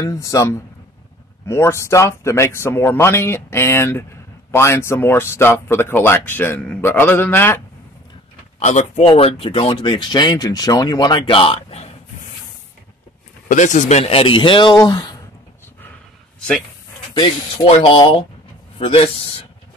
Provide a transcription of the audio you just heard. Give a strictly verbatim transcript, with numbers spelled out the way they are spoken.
Some more stuff to make some more money and buying some more stuff for the collection. But other than that, I look forward to going to the exchange and showing you what I got. But this has been Eddie Hill. Big toy haul for this.